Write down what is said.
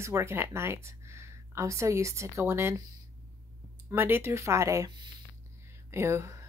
Working at night. I'm so used to going in Monday through Friday, you know,